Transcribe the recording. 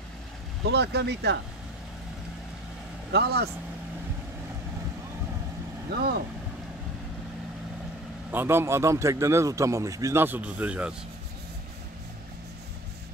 Tulat Kamita. Kalas. No. Adam teknede tutamamış. Biz nasıl tutacağız?